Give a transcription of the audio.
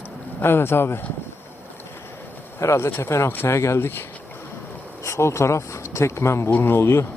Evet abi. Herhalde tepe noktaya geldik. Sol taraf Tekmen Burnu oluyor.